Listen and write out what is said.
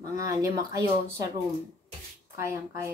Mga lima kayo sa room. Kayang-kaya.